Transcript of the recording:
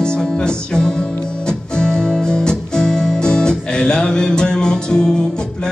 Sa passion. Elle avait vraiment tout pour plaire.